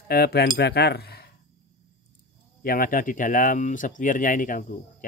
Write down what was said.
bahan bakar yang ada di dalam sepuirnya ini Kang Bro.